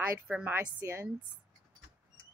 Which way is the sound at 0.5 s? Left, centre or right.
Right.